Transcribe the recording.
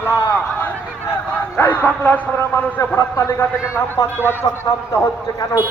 এই বাংলার সাধারণ মানুষের ভোটার তালিকা থেকে নাম বাদ দেওয়ার চক্রান্ত হচ্ছে কেন?